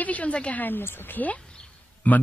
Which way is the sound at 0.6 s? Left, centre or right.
Left.